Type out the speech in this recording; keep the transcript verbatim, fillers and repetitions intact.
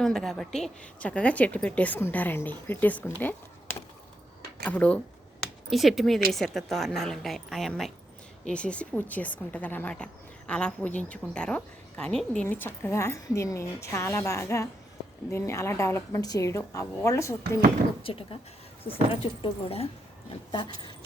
ఉంది కాబట్టి చక్కగా చెట్టు పెట్టేసుకుంటారండి. పెట్టేసుకుంటే అప్పుడు ఈ చెట్టు మీద వేసేస్తా తోరణాలంటే ఆ అమ్మాయి వేసేసి పూజ చేసుకుంటుంది అన్నమాట. అలా పూజించుకుంటారు. కానీ దీన్ని చక్కగా దీన్ని చాలా బాగా దీన్ని అలా డెవలప్మెంట్ చేయడం, ఆ ఊళ్ళ చూస్తే మీకు ముచ్చటగా చూసారా, చుట్టూ కూడా ఎంత.